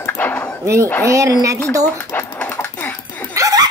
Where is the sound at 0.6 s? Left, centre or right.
Right.